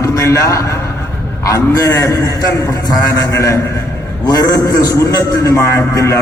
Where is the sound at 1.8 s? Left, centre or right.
Left.